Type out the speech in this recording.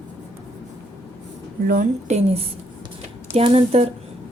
Lawn tennis. त्यानंतर.